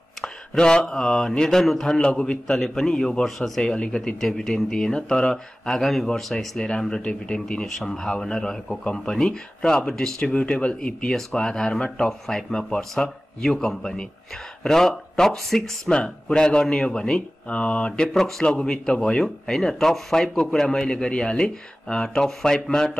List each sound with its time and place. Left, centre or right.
0.2 s speech: centre
2.0 s speech: centre
10.3 s speech: left; by 15.9 s centre
15.9 s speech: centre
18.0 s speech: centre